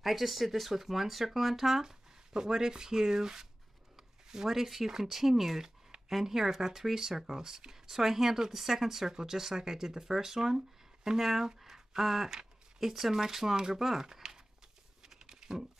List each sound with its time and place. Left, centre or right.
0.0 s speech: centre
1.8 s speech: centre
15.0 s typing: right